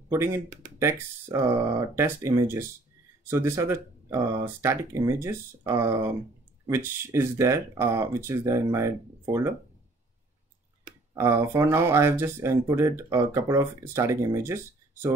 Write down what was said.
Putting in text test images. So these are the static images which is there in my folder. For now, I have just inputted a couple of static images. So